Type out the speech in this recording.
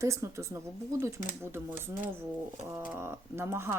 Тиснути знову будуть, ми будемо знову намагатися.